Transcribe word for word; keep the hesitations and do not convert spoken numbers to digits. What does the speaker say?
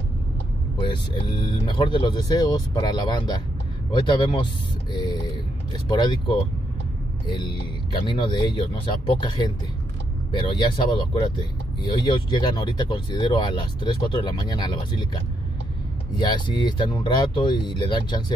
Pues el mejor de los deseos para la banda. Ahorita vemos eh, esporádico el camino de ellos, ¿no? O sea, poca gente. Pero ya es sábado, acuérdate. Y ellos llegan ahorita, considero, a las tres, cuatro de la mañana a la basílica. Y así están un rato y le dan chance.